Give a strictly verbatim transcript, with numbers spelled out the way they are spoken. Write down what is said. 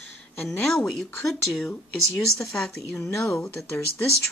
And now what you could do is use the fact that you know that there's this